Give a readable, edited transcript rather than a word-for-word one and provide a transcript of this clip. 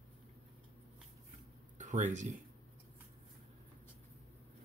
Crazy.